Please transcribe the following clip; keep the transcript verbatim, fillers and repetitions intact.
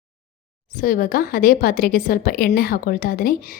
So ಇವಾಗ ಅದೇ ಪಾತ್ರೆಗೆ ಸ್ವಲ್ಪ ಎಣ್ಣೆ ಹಾಕ್ಕೊಳ್ತಾ ಇದ್ದೀನಿ.